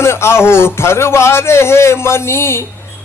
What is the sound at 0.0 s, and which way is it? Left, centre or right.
Music, left.